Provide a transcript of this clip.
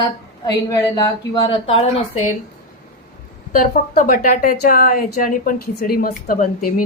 ऐन वेळेला किंवा रताळं नसेल तर फक्त बटाट्याच्या ह्याच्याने पण खिचडी मस्त बनते. मी.